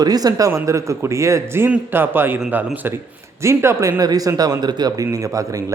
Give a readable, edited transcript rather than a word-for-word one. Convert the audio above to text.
ரீசெண்டாக வந்திருக்கக்கூடிய ஜீன் டாப்பாக இருந்தாலும் சரி, ஜீன் டாப்பில் என்ன ரீசெண்டாக வந்திருக்கு அப்படின்னு நீங்கள் பார்க்குறீங்களா?